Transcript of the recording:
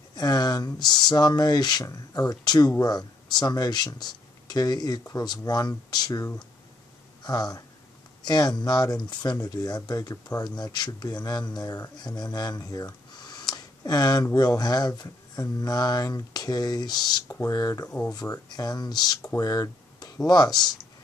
And summation, or two summations, k equals 1 to n, not infinity. I beg your pardon, that should be an n there and an n here. And we'll have a 9k squared over n squared plus.